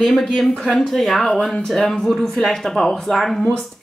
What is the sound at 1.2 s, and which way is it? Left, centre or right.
Speech, left.